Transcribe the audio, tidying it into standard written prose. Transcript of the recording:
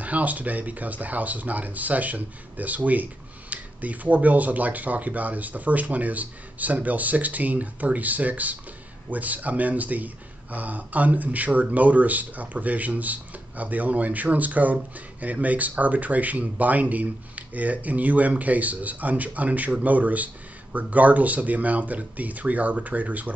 House today because the House is not in session this week. The four bills I'd like to talk to you about is the first one is Senate Bill 1636, which amends the uninsured motorist provisions of the Illinois Insurance Code, and it makes arbitration binding in UM cases, uninsured motorists, regardless of the amount that the three arbitrators would